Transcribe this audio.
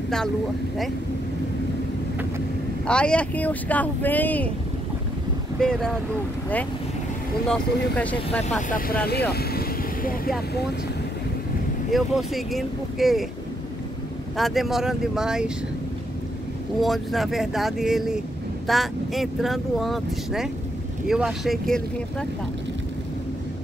Da lua, né? Aí aqui os carros vêm beirando, né? O nosso rio que a gente vai passar por ali, ó. Tem aqui a ponte. Eu vou seguindo porque tá demorando demais. O ônibus, na verdade, ele tá entrando antes, né? E eu achei que ele vinha pra cá.